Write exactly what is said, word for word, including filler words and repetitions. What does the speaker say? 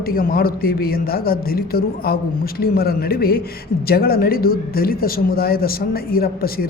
ಮಾಡುತ್ತೇವೆ ಎಂದಾಗ ದಲಿತರು ಹಾಗೂ ಮುಸ್ಲಿಮರ ನಡುವೆ ಜಗಳ ನಡೆದು ದಲಿತ ಸಮುದಾಯದ ಸಣ್ಣ ಈರಪ್ಪ ಸೇರಿ.